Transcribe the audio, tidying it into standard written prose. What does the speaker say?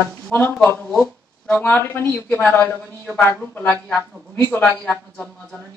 मनन गर्नुभयो र उहाँहरूले पनि युकेमा रहेर पनि यो बागलुङको लागि, आफ्नो भूमिको लागि, आफ्नो जन्म जननी।